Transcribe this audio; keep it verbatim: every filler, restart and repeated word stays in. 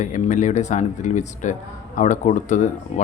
M L എയുടെ സാന്നിധ്യത്തിൽ വെച്ചിട്ട് അവിടെ കൊടുത്തത്.